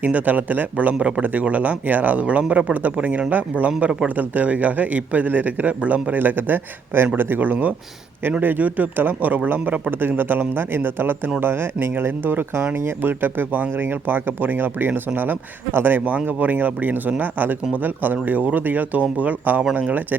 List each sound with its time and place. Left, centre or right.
0.0 s a man's voice: right
0.9 s a man's voice: centre
3.7 s a man's voice: centre